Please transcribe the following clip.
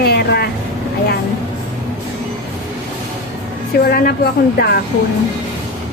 Ayan. Kasi wala na po akong dahon.